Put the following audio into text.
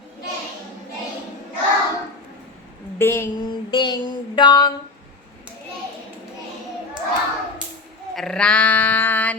Ding ding dong. Ran.